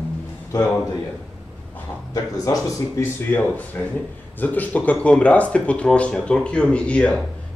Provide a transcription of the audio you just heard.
To je lambda 1. Aha. Dakle, zašto sam pisao IL od srednje? Zato što kako vam raste potrošnja, toliki vam je IL.